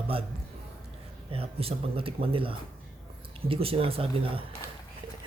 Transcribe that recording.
Kaya minsan pag natikman nila, hindi ko sinasabi na.